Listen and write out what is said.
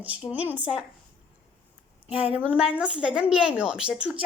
Çirkin değil mi sen? Yani bunu ben nasıl dedim bilemiyorum. İşte Türkçe.